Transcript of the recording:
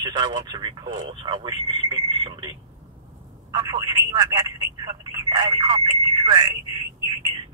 As I want to report, I wish to speak to somebody. Unfortunately, you won't be able to speak to somebody, sir. We can't put you through. You can just